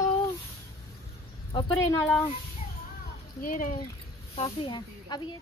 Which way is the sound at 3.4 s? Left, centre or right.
Left.